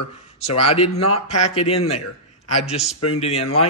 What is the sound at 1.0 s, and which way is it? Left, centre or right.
Speech, centre.